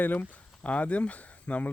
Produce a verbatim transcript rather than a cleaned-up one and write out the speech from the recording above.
ആയാലും ആദ്യം നമ്മൾ.